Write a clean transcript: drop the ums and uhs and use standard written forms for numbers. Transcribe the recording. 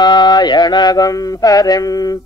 नारायणगुं हरिम्।